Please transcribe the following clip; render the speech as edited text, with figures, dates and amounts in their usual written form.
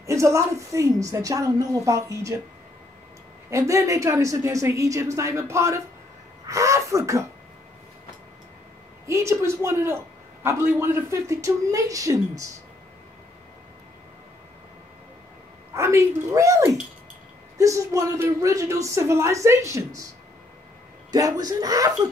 There's a lot of things that y'all don't know about Egypt. And then they try to sit there and say Egypt is not even part of Africa. Egypt is one of the, I believe, one of the 52 nations. I mean, really? This is one of the original civilizations that was in Africa.